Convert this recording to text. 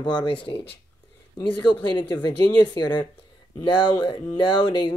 Broadway stage. The musical played at the Virginia Theater, nowadays.